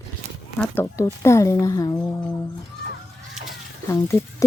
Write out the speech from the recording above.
Mab taum tu tag li na has. Heev tiag tiag.